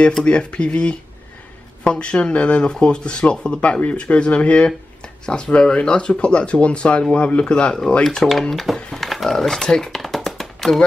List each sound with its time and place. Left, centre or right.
0.2 s speech: left
8.0 s speech: centre
8.7 s a sound: centre